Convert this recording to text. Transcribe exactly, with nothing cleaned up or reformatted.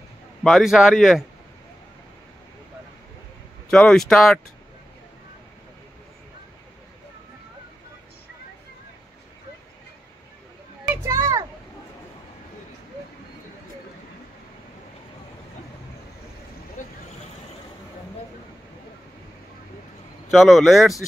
बारिश आ रही है। चलो स्टार्ट, चलो लेट्स।